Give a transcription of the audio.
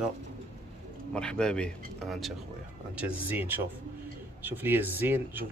مرحبا به. ها انت أخويا، انت الزين، شوف شوف لي الزين، شوف.